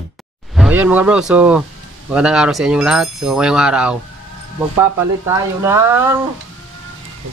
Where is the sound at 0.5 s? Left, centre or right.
Centre.